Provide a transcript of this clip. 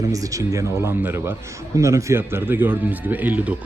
İçin gene olanları var. Bunların fiyatları da gördüğünüz gibi 59.